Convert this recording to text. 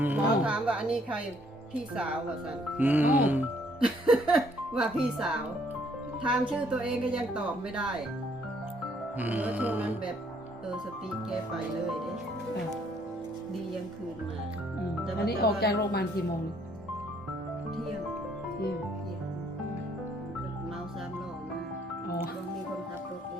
เขาถามว่าอันนี้ใครพี่สาวว่าสัน อืม ว่าพี่สาวถามชื่อตัวเองก็ยังตอบไม่ได้ อืม แล้วช่วงนั้นแบบเออสติแกไปเลยเด้ ค่ะ ดียังคืนมา อันนี้ออกจากโรงพยาบาลกี่โมง เที่ยง เที่ยง เที่ยงเมาสามล้อมา อ๋อ บ่มีคนขับรถเด้